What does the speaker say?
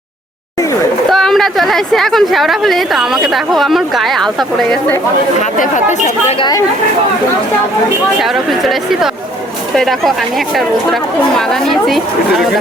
তো আমরা চলে আসছি এখন শেওড়াফুলি। তো আমাকে দেখো, আমার গায়ে আলতা পড়ে গেছে, হাতে ফাতে সব জায়গায়। শেওড়াফুলি চলে এসেছি। তো দেখো আমি একটা রুদ্রাক্ষ মালা নিয়েছি। আর।